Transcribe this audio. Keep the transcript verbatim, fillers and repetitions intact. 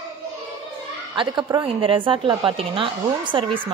அதுக்கப்புறம் இந்த ரெசார்ட்டில் பார்த்தீங்கன்னா ரூம் சர்வீஸ்.